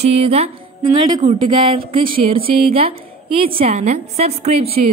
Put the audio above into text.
ചെയ്യുക, നിങ്ങളുടെ കൂട്ടുകാർക്ക് ഷെയർ ചെയ്യുക, ഈ ചാനൽ സബ്സ്ക്രൈബ് ചെയ്യുക.